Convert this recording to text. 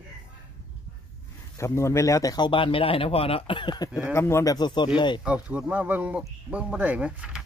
คำนวณไว้แล้วแต่เข้าบ้านไม่ได้นะพ่อเนาะ คำนวณแบบสดๆ เลย เอาสูตรมาเบิ่ง เบิ่งบ่ได้ไหม